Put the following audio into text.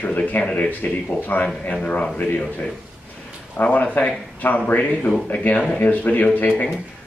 Sure the candidates get equal time and they're on videotape. I want to thank Tom Brady, who again is videotaping.